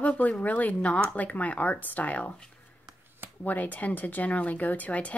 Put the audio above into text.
Probably really not like my art style, what I tend to generally go to.